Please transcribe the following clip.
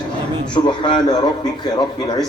Subhane rabbike rabbil.